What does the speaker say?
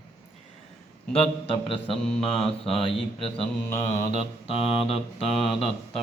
Datta Prasanna Sai Prasanna Datta Datta Datta.